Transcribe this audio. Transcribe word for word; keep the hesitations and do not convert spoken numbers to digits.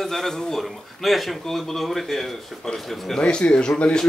Зараз говоримо. Ну, я ще коли буду говорити, я ще пару слів скажу. Но если журналист.